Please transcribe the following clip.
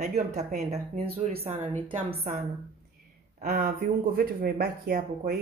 Najua mtapenda, ni nzuri sana, ni tamu sana. Viungo vyote vimebaki hapo, kwa hiyo.